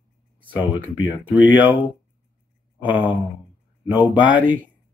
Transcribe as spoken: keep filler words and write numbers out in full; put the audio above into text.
So it could be a three oh, um, no body.